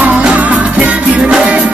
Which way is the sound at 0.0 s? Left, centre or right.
Right.